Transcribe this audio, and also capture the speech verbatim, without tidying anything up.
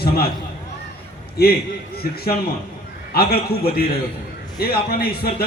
સમાજ એ શિક્ષણમાં આગળ ખૂબ વધી રહ્યો છે. એ આપણને ઈશ્વર.